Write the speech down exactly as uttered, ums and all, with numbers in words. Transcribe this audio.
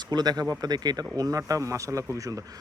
খুলে দেখাবো আপনাদেরকে। এটার ওড়নাটা মাশাআল্লাহ খুবই সুন্দর।